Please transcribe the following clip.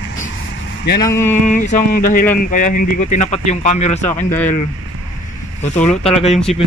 Yan ang isang dahilan kaya hindi ko tinapat yung camera sa akin dahil tutulo talaga yung sipon.